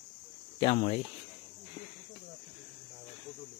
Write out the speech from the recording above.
त्यामुळे.